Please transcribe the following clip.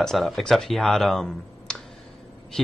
Setup, except he had he